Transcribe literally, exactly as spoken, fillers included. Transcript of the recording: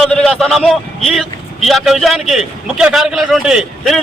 తెలియజేస్తున్నాము. ఈ ఈ యొక్క విజయానికి ముఖ్య కార్యక్రమమైనటువంటి తెలుగు.